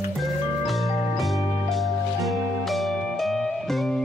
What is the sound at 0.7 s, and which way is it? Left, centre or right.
Music, centre.